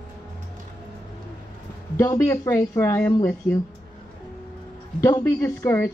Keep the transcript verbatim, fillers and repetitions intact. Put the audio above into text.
Don't be afraid, for I am with you. Don't be discouraged.